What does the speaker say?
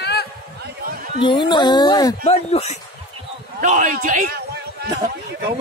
Dưới nè. Bên rồi chị.